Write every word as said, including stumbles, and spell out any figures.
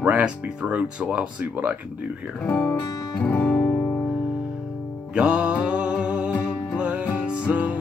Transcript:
Raspy throat, so I'll see what I can do here. God bless.